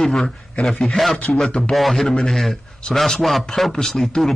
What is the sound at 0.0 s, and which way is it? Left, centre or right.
A man's voice, centre.